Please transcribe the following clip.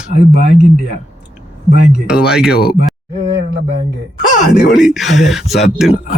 അത് ബാങ്കിന്റെയാ, ബാങ്ക്. അത് വായിക്കാവോ? സഹകരണ ബാങ്ക്. അടിപൊളി. അതെ. സത്യം.